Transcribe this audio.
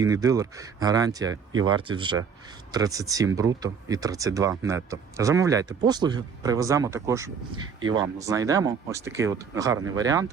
Дилер, гарантія і вартість вже 37 бруто і 32 нетто. Замовляйте послуги, привеземо також і вам. Знайдемо ось такий от гарний варіант.